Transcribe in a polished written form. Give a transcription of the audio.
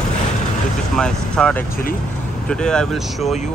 This is my start actually. Today I will show you.